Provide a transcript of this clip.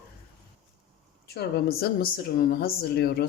Çorbamızın mısır ununu hazırlıyoruz.